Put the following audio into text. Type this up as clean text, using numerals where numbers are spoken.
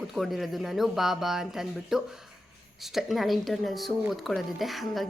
ಕೂತ್ಕೊಂಡಿರೋದು ನಾನು, ಬಾ ಬಾ ಅಂತ ಅಂದ್ಬಿಟ್ಟು. ನಾಳೆ ಇಂಟರ್ನಲ್ಸು ಓದ್ಕೊಳ್ಳೋದಿದೆ, ಹಾಗಾಗಿ.